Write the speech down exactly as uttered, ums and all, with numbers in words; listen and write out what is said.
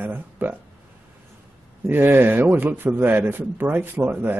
Matter, but yeah, always look for that. If it breaks like that.